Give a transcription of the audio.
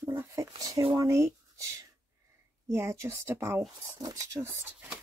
Will I fit two on each? Yeah, just about. Let's just